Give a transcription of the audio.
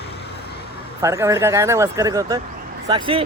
फडका फडका काय ना, मस्करी करतोय. साक्षी.